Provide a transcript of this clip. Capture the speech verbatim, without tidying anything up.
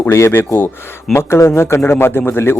ಉಳಿಯಬೇಕು. ಮಕ್ಕಳನ್ನು ಕನ್ನಡ ಮಾಧ್ಯಮದಲ್ಲಿ.